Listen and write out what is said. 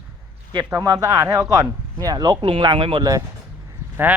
เก็บทำความสะอาดให้เขาก่อนเนี่ยรกลุงลังไปหมดเลย นะฮะ